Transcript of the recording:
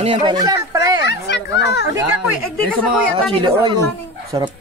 Ano yan, pare? Siyempre. Hindi ka, kuya, hindi ka sa kuya. Chili oil. Sarap.